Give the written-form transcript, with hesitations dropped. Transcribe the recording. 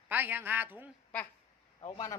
ปลาแห้งห้าถุง ไป เอามานำ